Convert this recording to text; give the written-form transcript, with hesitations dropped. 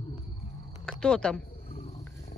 Кто там?